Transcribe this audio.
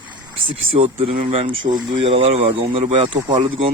Pisi pisi otlarının vermiş olduğu yaralar vardı. Onları bayağı toparladık.